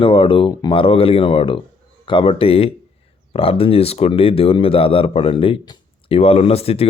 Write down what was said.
వాడు, మరవగలిగిన వాడు. కాబట్టి ప్రార్థన చేసుకోండి, దేవుని మీద ఆధారపడండి. ఇవాళ ఉన్న స్థితి.